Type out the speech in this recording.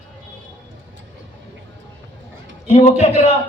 ఈ 1 ఎకరా.